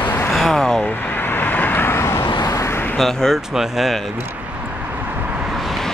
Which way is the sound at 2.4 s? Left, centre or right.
Left.